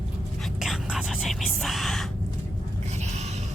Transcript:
학교 안 가서 재밌어. 그래.